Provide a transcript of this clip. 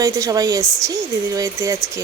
বাড়িতে সবাই এসছি, দিদির বাড়িতে আজকে।